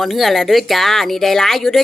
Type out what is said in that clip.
อดเฮือนแล้วเด้อจ้า นี่ได้หลายอยู่เด้อ